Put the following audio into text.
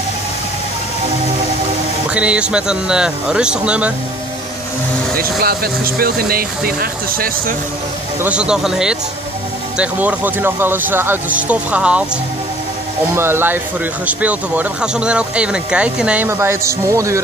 We beginnen eerst met een rustig nummer. Deze plaat werd gespeeld in 1968. Toen was het nog een hit. Tegenwoordig wordt hij nog wel eens uit het stof gehaald om live voor u gespeeld te worden. We gaan zo meteen ook even een kijkje nemen bij het smoorduur.